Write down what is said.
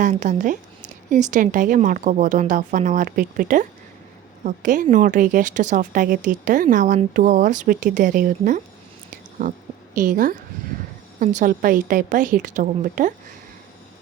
ಅಂತಂದರೆ ಇನ್ಸ್ಟೆಂಟಾಗಿ ಮಾಡ್ಕೋಬೋದು, ಒಂದು half an hour ಬಿಟ್ಬಿಟ್ಟು. ಓಕೆ, ನೋಡಿರಿ ಈಗ ಎಷ್ಟು ಸಾಫ್ಟ್ ಆಗೈತಿ ಹಿಟ್ಟು. ನಾವೊಂದು 2 ಅವರ್ಸ್ ಬಿಟ್ಟಿದ್ದೆ ರೀ ಇದನ್ನ. ಈಗ ಒಂದು ಸ್ವಲ್ಪ ಈ ಟೈಪ ಹಿಟ್ಟು ತೊಗೊಂಬಿಟ್ಟು.